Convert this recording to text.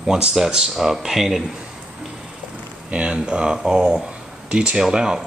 Once that's painted and all detailed out.